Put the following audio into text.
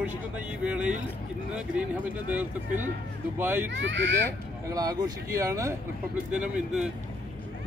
ആഘോഷിക്കുന്ന ഈ വേളയിൽ ഇന്ന് ഗ്രീൻ ഹബിന്റെ നേതൃത്വത്തിൽ ദുബായ് ട്രിപ്പിൽ ഞങ്ങൾ ആഘോഷിക്കുകയാണ്. റിപ്പബ്ലിക് ദിനം ഇന്ന്.